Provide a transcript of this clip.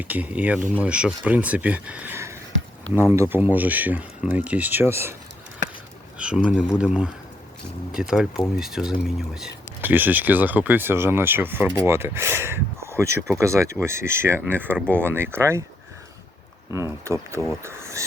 І я думаю, що в принципі нам допоможе ще на якийсь час, що ми не будемо деталь повністю замінювати. Трішечки захопився, вже почав фарбувати. Хочу показати ось іще не фарбований край. Ну, тобто от.